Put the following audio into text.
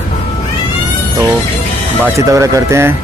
तो बातचीत वगैरह करते हैं।